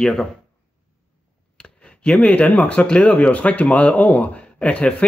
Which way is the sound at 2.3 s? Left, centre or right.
Left.